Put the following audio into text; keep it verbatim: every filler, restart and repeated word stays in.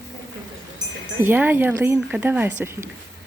Я ялинка, давай, Софійка.